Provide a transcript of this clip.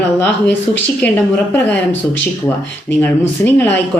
അള്ളാഹുവെ സൂക്ഷിക്കേണ്ട മുറപ്രകാരം സൂക്ഷിക്കുക. നിങ്ങൾ മുസ്ലിങ്ങളായിക്കൊണ്ട്.